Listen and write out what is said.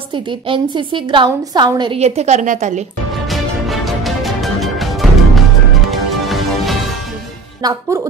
उपस्थितीत NCC ground Saoner येथे करण्यात आले. नागपूर.